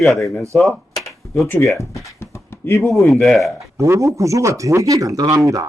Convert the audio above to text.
가 되면서 이쪽에 이 부분인데 내부 구조가 되게 간단합니다.